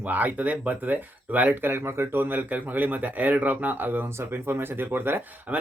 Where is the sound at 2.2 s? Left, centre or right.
Right.